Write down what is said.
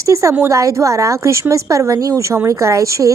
સમુદાય દ્વારા ક્રિસમસ પર્વની ઉજવણી કરાય છે.